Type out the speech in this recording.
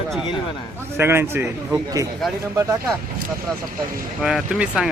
गेली म्हणा. सगळ्यांचे ओके. गाडी नंबर टाका 1727. तुम्ही सांगा.